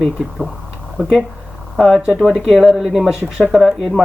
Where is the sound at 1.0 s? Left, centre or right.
Centre.